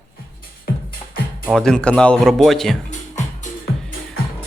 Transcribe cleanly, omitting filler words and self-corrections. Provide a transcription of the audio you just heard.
Один канал в роботі.